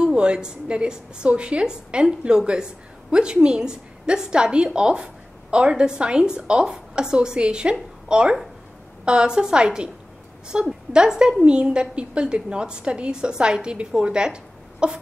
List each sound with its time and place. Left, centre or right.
0.0 s a woman's voice: centre